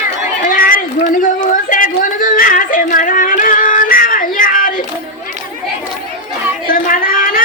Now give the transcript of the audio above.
యారి గునుగు ఊసే గునుగు వాసే మదానో నవయ్యారి మదానో.